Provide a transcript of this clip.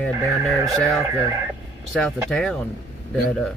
Down there south of town that.